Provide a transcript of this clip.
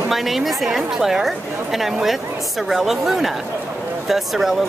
My name is Ann Claire, and I'm with Sorella Luna, the Sorella